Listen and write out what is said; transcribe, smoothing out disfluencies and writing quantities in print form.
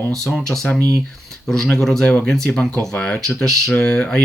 Są czasami różnego rodzaju agencje bankowe, czy też